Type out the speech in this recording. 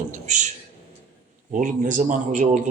Demiş. Oğlum ne zaman hoca oldun?